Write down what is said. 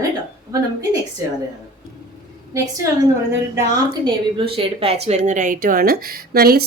കേട്ടോ. അപ്പോൾ നമുക്ക് നെക്സ്റ്റ് കളർ കാണാം. നെക്സ്റ്റ് കളർ എന്ന് പറയുന്നത് ഒരു dark navy blue shade patch വരുന്ന ഒരു ഐറ്റം ആണ്. നല്ല.